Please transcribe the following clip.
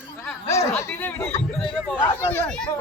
அதுதான் விடியல். இந்த சைடு தான் போவேன்.